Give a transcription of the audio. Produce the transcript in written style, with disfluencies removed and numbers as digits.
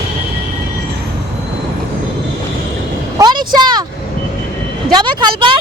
ও রিক্সা যাবে খালপাড়?